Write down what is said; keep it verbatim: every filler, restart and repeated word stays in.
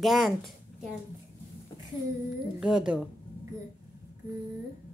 Qənd. Qənd. K. Q-dır. Q. Q.